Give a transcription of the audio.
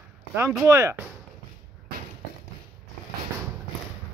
Там двое.